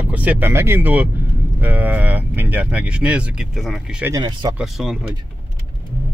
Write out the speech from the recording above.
Akkor szépen megindul, mindjárt meg is nézzük itt ezen a kis egyenes szakaszon, hogy.